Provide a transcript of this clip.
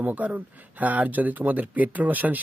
কারণ। হ্যাঁ, আর যদি তোমাদের পেট্রোরসায়ন।